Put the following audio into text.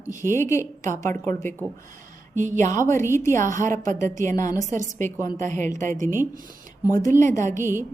ಹೇಗೆ ಕಾಪಾಡಿಕೊಳ್ಬೇಕು, ಯಾವ ರೀತಿ ಆಹಾರ ಪದ್ಧತಿಯನ್ನು ಅನುಸರಿಸಬೇಕು ಅಂತ ಹೇಳ್ತಾ ಇದ್ದೀನಿ. ಮೊದಲನೇದಾಗಿ.